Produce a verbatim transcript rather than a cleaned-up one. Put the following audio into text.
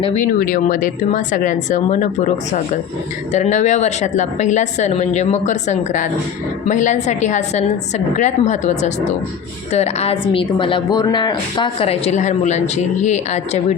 नवीन व्हिडिओमध्ये तुम्हा सगळ्यांचं मनपूर्वक स्वागत. तर नव्या वर्षातला पहिला सण म्हणजे मकर संक्रांत. महिलांसाठी हा सण सगळ्यात महत्त्वाचा असतो. तर आज मी तुम्हाला बोरनाण का करायचे लहान मुलांचे हे आजच्या व्हिडिओ.